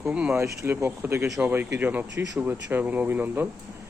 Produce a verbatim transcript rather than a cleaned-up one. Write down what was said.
মা স্টিলের পক্ষ থেকে সবাইকে জানাচ্ছি শুভেচ্ছা এবং অভিনন্দন।